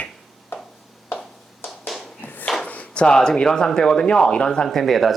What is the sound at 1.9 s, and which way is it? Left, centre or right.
Tap, centre.